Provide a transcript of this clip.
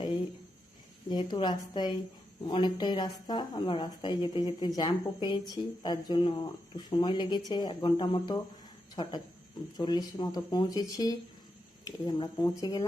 এই যেহেতু রাস্তায় অনেকটাই রাস্তা, আমরা রাস্তায় যেতে যেতে জ্যাম্পও পেয়েছি, তার জন্য একটু সময় লেগেছে, 1 ঘন্টা মতো। 6:40 মতো পৌঁছেছি। এই আমরা পৌঁছে গেলাম।